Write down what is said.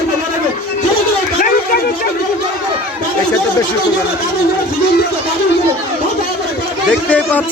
এক্ষেত্রে বেশি দেখতেই পাচ্ছেন।